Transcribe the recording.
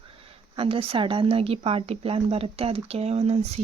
ಅಂದರೆ ಸಡನ್ನಾಗಿ party plan ಬರುತ್ತೆ, ಅದಕ್ಕೆ ಒಂದೊಂದು.